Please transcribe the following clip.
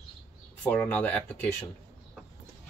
for another application.